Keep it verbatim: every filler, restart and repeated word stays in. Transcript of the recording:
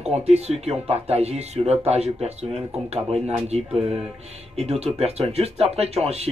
Compter ceux qui ont partagé sur leur page personnelle comme Cabrel Nandjip euh, et d'autres personnes. Juste après, tu as enchaîné.